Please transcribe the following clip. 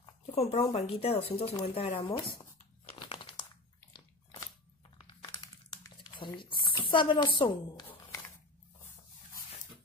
Yo he comprado un panquita de 250 gramos. Sabrosón.